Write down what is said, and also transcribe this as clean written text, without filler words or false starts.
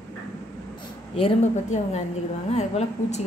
எறும்பை பற்றி அவங்க அறிஞ்சிக்கிடுவாங்க. அதுபோல் பூச்சி.